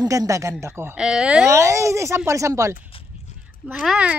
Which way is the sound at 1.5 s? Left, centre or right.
Right.